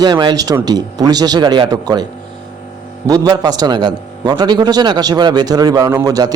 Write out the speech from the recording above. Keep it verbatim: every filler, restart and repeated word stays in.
যায় মাইলস্টোনটি। পুলিশ এসে গাড়ি আটক করে বুধবার পাঁচটা নাগাদ। ঘটনাটি ঘটেছে নাকাশিপাড়া বেথুয়াডহরি বারো নম্বর জাতীয়।